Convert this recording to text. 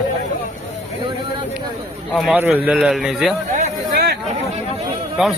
આ માર્વેલ દલાલની છે. 300.